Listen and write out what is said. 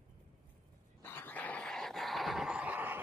(no speech)